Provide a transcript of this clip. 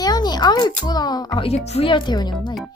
태연이, 아유, 이쁘다. 아, 이게 VR 태연이었나?